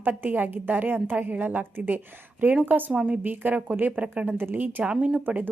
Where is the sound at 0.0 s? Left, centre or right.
Right.